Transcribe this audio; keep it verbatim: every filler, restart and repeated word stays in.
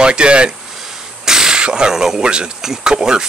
Like that. I don't know, what is it, a couple hundred.